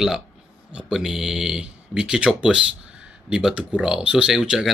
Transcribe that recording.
Club apa ni, BK Choppers di Batu Kurau. So saya ucapkan